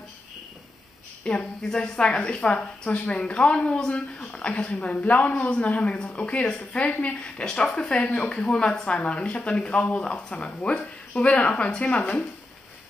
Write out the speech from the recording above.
Ja, wie soll ich das sagen? Also ich war zum Beispiel bei den grauen Hosen und Ann-Kathrin bei den blauen Hosen. Dann haben wir gesagt, okay, das gefällt mir, der Stoff gefällt mir, okay, hol mal zweimal. Und ich habe dann die graue Hose auch zweimal geholt, wo wir dann auch beim Thema sind.